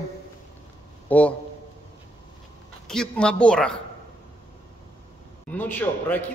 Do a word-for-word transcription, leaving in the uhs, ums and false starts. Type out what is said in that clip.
О кит-наборах. Ну чё, про кит?